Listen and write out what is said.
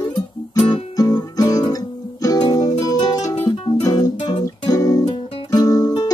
(no speech)